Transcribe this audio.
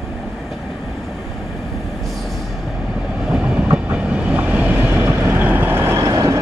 (no speech)